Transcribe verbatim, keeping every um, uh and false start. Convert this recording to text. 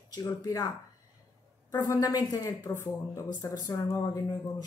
Ci colpirà profondamente nel profondo questa persona nuova che noi conosciamo.